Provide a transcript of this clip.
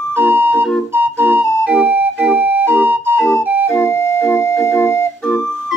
(no speech)